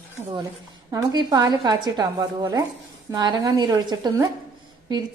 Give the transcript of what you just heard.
അതുപോലെ നമുക്ക് ഈ പാല് കാച്ചിട്ടാകുമ്പോൾ അതുപോലെ നാരങ്ങ നീരൊഴിച്ചിട്ടൊന്ന്.